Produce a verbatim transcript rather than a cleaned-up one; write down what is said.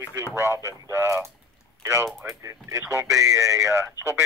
We do, Rob, and uh, you know, it, it, it's gonna be a uh, it's gonna be.